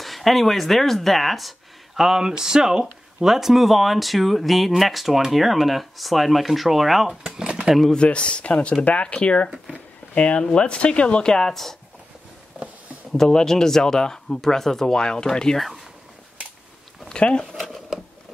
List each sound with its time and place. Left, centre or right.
0.0 s speech: centre
2.0 s speech: centre
7.1 s drawer open or close: centre
7.9 s speech: left
9.7 s a sound: left
10.4 s speech: left
11.3 s speech: centre
13.1 s speech: centre
17.1 s speech: left